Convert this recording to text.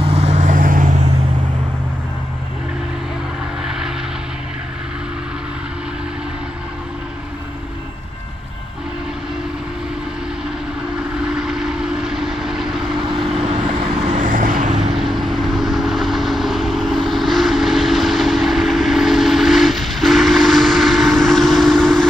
(no speech)